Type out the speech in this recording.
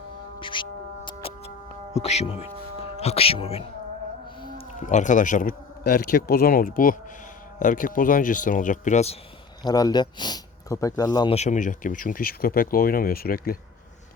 Hakışıma benim. Hakışıma benim. Arkadaşlar bu erkek bozan olacak. Bu erkek bozan cinsten olacak. Biraz herhalde köpeklerle anlaşamayacak gibi. Çünkü hiçbir köpekle oynamıyor sürekli.